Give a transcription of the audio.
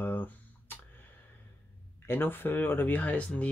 Enofil oder wie heißen die?